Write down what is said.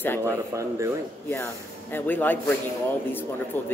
Been a lot of fun doing. Yeah, and we like bringing all these wonderful